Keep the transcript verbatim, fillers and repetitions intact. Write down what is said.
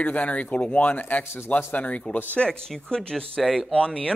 Than or equal to one, x is less than or equal to six, you could just say on the